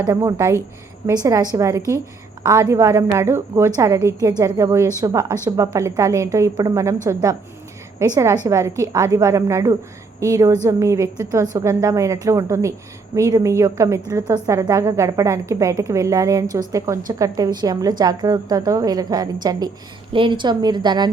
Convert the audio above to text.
ఉంటాయి. మేషరాశి వారికి ఆదివారం నాడు గోచార రీత్యా జరగబోయే శుభ అశుభ ఫలితాలు ఏంటో ఇప్పుడు మనం చూద్దాం. మేషరాశి వారికి ఆదివారం నాడు ఈరోజు మీ వ్యక్తిత్వం సుగంధమైనట్లు ఉంటుంది. మీరు మీ యొక్క మిత్రులతో సరదాగా గడపడానికి బయటకు వెళ్ళాలి అని చూస్తే కొంచెం కట్టే విషయంలో జాగ్రత్తతో వ్యవహరించండి. లేనిచో మీరు ధనాన్ని.